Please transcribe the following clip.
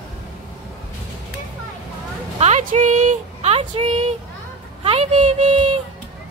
Audrey! Audrey! Hi, baby!